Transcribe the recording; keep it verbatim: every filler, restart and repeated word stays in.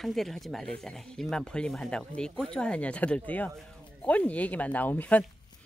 상대를 하지 말래잖아요. 입만 벌리면 한다고. 근데 이 꽃 좋아하는 여자들도요, 꽃 얘기만 나오면.